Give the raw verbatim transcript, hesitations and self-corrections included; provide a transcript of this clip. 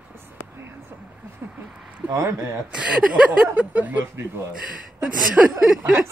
I'm handsome. You must need glasses.